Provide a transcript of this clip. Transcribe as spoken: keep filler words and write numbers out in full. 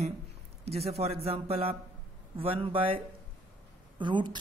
जैसे for example आप one by root.